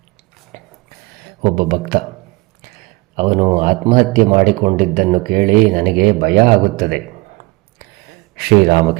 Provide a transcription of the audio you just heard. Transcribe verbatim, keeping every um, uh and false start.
ಒಬ್ಬ ಭಕ್ತ: ಅವನು ಆತ್ಮಹತ್ಯೆ ಮಾಡಿಕೊಂಡಿದ್ದನ್ನು ಕೇಳಿ ನನಗೆ ಭಯ ಆಗುತ್ತದೆ. ಶ್ರೀರಾಮ.